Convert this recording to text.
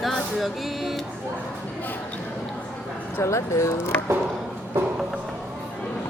주혁이 젤라또.